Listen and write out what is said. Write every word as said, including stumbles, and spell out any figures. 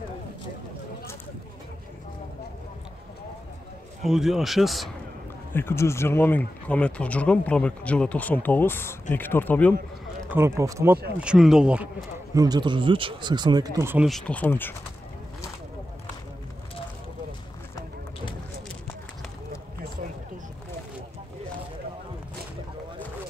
Audi A шесть, эки жүз жыйырма миң километр жүргөн, пробег, жылы токсон тогуз, эки төрт объем, коробка автомат, үч миң доллар, нөл жети жүз үч сексен эки токсон үч токсон үч.